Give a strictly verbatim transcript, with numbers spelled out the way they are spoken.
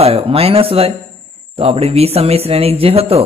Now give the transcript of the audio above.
આવ્યો? Minus Y. તો આપણે વિષમી શ્રેણિક જે હતો.